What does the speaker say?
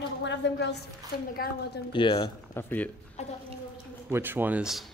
No, but one of them girls from the guy, one of them girls. Yeah, I forget I don't remember which one. Which one is.